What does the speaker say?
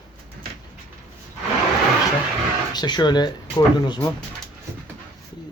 Arkadaşlar işte şöyle koydunuz mu?